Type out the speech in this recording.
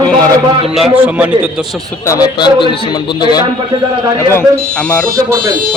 রহমতুল্লাহ। সম্মানিত দর্শক শ্রোতা, আমার প্রান্তীয় মুসলমান বন্ধুগণ এবং আমার।